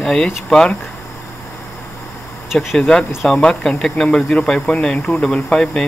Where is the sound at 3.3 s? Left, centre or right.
Centre.